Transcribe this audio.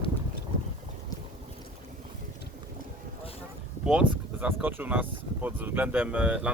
Płock zaskoczył nas pod względem.